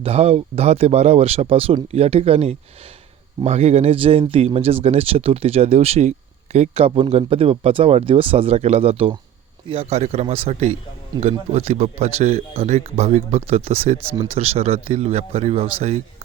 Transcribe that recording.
10 ते 12 वर्षापासून या ठिकाणी माघी गणेश जयंती म्हणजेच गणेश चतुर्थीच्या दिवशी केक कापून गणपती बाप्पाचा वाढदिवस साजरा केला जातो. या कार्यक्रमासाठी गणपती बाप्पाचे अनेक भाविक भक्त तसेच मंचर शहरातील व्यापारी, व्यावसायिक.